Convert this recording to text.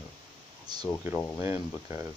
Soak it all in because